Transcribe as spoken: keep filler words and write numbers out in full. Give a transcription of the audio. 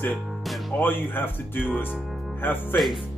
It, and all you have to do is have faith.